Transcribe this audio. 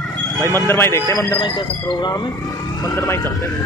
भाई मंदिर में ही देखते हैं, मंदिर में कैसा प्रोग्राम है, मंदिर में ही चलते हैं।